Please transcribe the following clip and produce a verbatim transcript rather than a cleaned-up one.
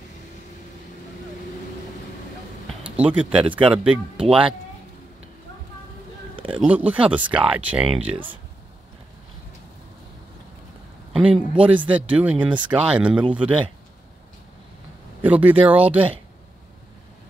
Look at that. It's got a big black... Look, look how the sky changes. I mean, what is that doing in the sky in the middle of the day? It'll be there all day.